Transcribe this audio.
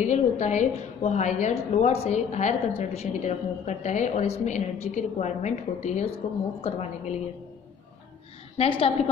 होता है वो लोअर से हायर कंसंट्रेशन की तरफ मूव करता है और इसमें एनर्जी की रिक्वायरमेंट होती है उसको मूव करवाने के लिए। नेक्स्ट आपके।